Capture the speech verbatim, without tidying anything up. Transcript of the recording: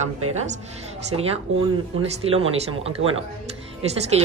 Camperas, sería un, un estilo monísimo. Aunque bueno, esta es que